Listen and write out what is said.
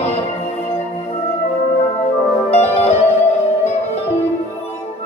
(no speech)